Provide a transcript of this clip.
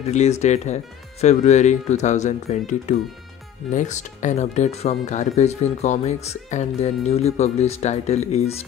Release date है February 2022। Next, an update from Garbage Bin Comics and their newly published title is